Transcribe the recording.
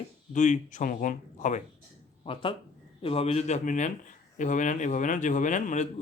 দুই সমকোণ হবে। অর্থাৎ এভাবে যদি আপনি নেন, এভাবে নেন, এভাবে নেন, যেভাবে নেন, মানে।